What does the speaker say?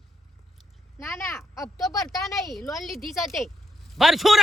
ના ના, હપ્તો ભરતા નહીં, લોન લીધી છે તે. ભરશું.